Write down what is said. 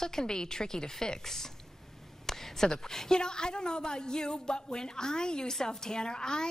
Can be tricky to fix. So you know, I don't know about you, but when I use self-tanner, I